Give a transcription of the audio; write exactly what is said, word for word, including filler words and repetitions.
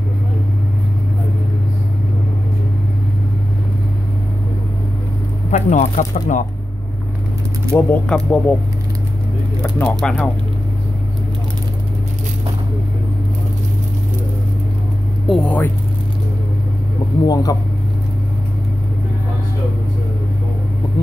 ผักหนอกครับผักหนอก บัวบกครับบัวบก ผักหนอกบ้านเฮา โอ้ย บักม่วงครับ